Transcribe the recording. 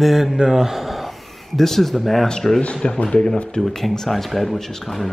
Then this is the master. This is definitely big enough to do a king-size bed, which is kind of